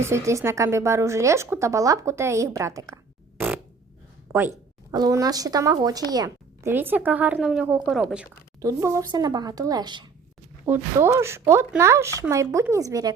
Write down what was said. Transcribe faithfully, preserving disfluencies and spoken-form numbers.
Підписуйтесь на капібару Желешку та балапку та їх братика. Ой, але у нас ще тамагочі є. Дивіться, яка гарна в нього коробочка. Тут було все набагато легше. Отож, от наш майбутній звіряк.